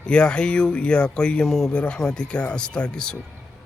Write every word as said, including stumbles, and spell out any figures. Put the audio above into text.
ইয়া হাইয়ু ইয়া কাইয়ুমু বিরহমাতিকা আস্তাগিসু।